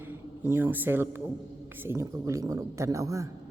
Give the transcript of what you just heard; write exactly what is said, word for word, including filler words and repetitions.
Inyong self ug sa inyong kaugalingon og tan-aw ha.